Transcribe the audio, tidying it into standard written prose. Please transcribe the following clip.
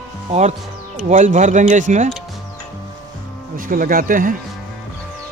और ऑयल भर देंगे इसमें, इसको लगाते हैं।